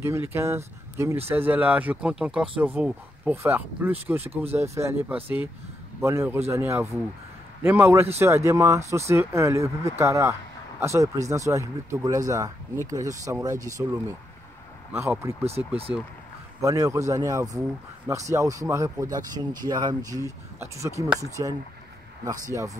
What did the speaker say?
2015, 2016 est là. Je compte encore sur vous pour faire plus que ce que vous avez fait l'année passée. Bonne et heureuse année à vous. Nema Oulati Adema, SOC 1, le République Kara, à le président de la République togolaise, Nicolas Samouraï Solomé. Bonne et heureuse année à vous. Merci à Oshumare Production, GRMG, à tous ceux qui me soutiennent. Merci à vous.